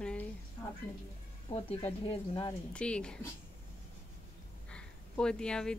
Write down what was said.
अपनी पोती का जहेज बना रही है। ठीक, पोतियाँ भी।